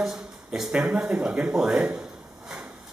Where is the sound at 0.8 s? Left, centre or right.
Centre.